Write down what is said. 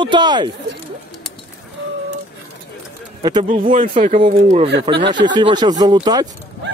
Лутай! Это был воин 40 уровня, понимаешь? Если его сейчас залутать.